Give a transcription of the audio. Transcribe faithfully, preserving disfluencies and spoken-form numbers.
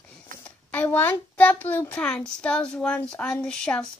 I want the blue pants, those ones on the shelf.